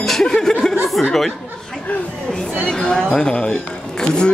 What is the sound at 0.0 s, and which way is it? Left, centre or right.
Chuckle, centre.